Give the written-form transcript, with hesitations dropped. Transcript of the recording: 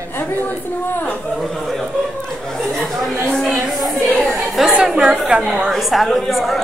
Every once in a while. This or Nerf gun wars happens like.